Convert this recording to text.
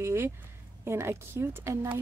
In a cute and nice